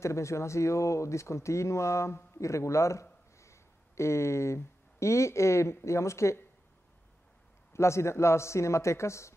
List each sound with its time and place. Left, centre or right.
0.0 s speech: left
7.7 s speech: left